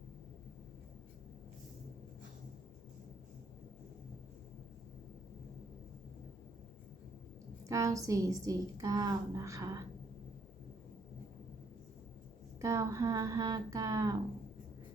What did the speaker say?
9449นะคะ 9559